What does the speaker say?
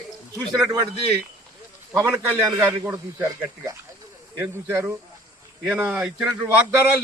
చూసినటువంటిది పవన్ కళ్యాణ్ గారిని కూడా చూశారు గట్టిగా. ఏం చూశారు? ఈయన ఇచ్చినటువంటి వాగ్దానాలు.